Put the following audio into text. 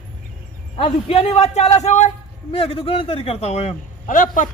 આ રૂપિયાની વાત ચાલે છે હોય? મેં કીધું ગણતરી કરતા હોય એમ. અરે.